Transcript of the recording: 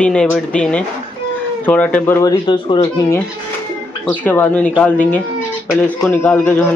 नहीं बैठती इन्हें, थोड़ा टेम्पररी तो इसको रखेंगे, उसके बाद में निकाल देंगे। पहले इसको निकाल के जो है।